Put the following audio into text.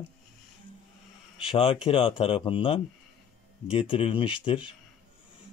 Şakir Ağa tarafından getirilmiştir.